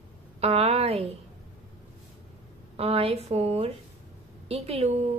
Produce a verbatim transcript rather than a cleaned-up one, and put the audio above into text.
I. I for igloo.